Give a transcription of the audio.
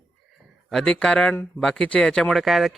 अधिक कारण बाकीचे याच्यामुळे काय.